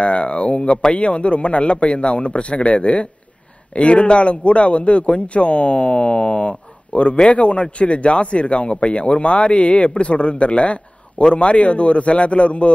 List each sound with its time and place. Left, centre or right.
0.0 s speech: left